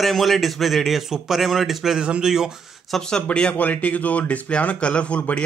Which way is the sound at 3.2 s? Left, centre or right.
Left.